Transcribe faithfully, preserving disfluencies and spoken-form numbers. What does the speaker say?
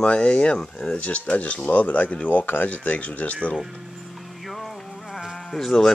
My A M, and it's just, I just love it. I can do all kinds of things with this little, these little